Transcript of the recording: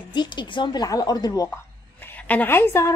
اديك example على أرض الواقع. أنا عايزه اعرف.